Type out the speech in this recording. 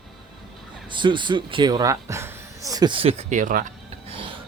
ซึซึเคระ ซึซึเคระ